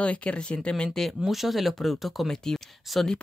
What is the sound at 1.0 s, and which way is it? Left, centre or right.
Speech, centre.